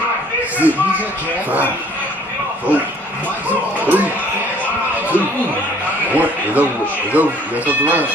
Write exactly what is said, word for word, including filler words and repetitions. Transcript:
Six, five, four, three, two, one. It's over with. It's over. You gotta stop the round.